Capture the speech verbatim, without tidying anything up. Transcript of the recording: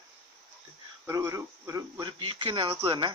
ഒരു ഒരു ഒരു ഒരു പീക്കിനകത്ത് തന്നെ.